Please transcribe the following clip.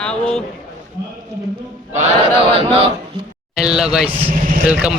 ನಾವು ಭಾರತವನ್ನು. Hello guys, welcome.